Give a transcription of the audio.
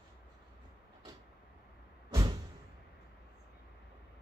(no speech)